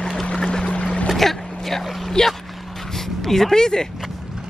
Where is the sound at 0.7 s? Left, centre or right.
Left.